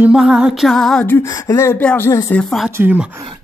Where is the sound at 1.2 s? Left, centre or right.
Left.